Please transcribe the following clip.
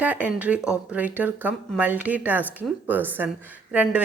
Entry operator cum multi tasking person. രണ്ട്.